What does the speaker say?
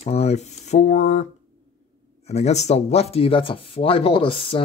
5-4. And against the lefty, that's a fly ball to center.